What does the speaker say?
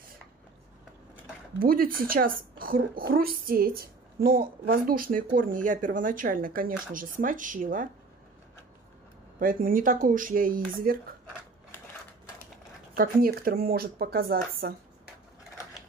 Будет сейчас хрустеть, но воздушные корни я первоначально, конечно же, смочила. Поэтому не такой уж я и изверг, как некоторым может показаться.